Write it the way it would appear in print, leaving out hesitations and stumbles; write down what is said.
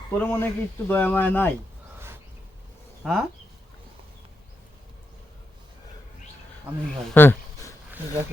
তোর মনে কি একটু দয়া মায়া নাই? হ্যাঁ, আমি ভাই। হ্যাঁ।